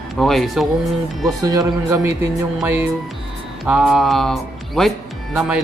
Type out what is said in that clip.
Okay, so kung gusto nyo rin gamitin yung may white na may